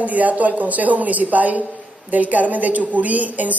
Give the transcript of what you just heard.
Candidato al Consejo Municipal del Carmen de Chucurí en